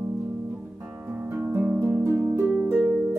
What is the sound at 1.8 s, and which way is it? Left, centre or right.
Music, right.